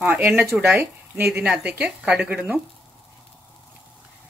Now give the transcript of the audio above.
എണ്ണ ചൂടായി. ഇനി ഇതിനകത്തേക്ക് കടുകിടുന്നു.